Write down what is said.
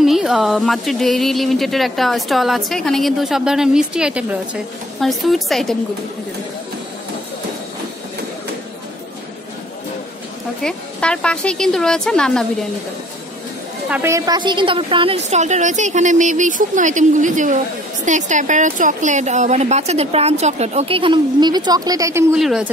মাতৃ ডেইরি লিমিটেডের একটা স্টল আছে, এখানে কিন্তু সব ধরনের মিষ্টি আইটেম রয়েছে, মানে সুইটস আইটেমগুলি। ওকে, তার পাশেই কিন্তু রয়েছে নান্না বিরিয়ানি। তারপরে এর পাশেই কিন্তু আবার প্রাণের স্টলটা রয়েছে। এখানে মেবি শুকনো আইটেমগুলি, যে স্ন্যাক্স টাইপের চকলেট, মানে বাচ্চাদের প্রাণ চকলেট। ওকে, এখানে মেবি চকলেট আইটেমগুলি রয়েছে।